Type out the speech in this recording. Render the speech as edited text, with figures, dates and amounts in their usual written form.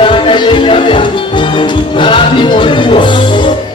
Ngai eke atĩa? Arathimwo nĩguo.